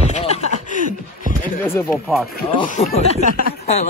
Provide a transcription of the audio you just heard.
Oh. Invisible puck. Oh.